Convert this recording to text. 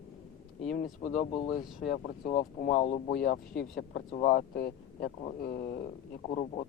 Їм не сподобалось, що я працював помалу, бо я вчився працювати яку роботу.